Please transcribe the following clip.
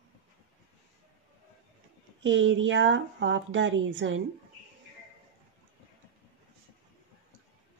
Area of the region.